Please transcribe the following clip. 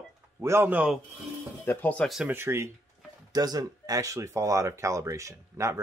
We all know that pulse oximetry doesn't actually fall out of calibration, not very.